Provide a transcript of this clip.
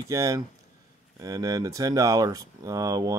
Weekend. And then the $10 one.